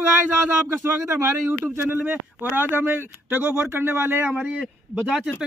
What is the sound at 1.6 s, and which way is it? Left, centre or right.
Speech, right.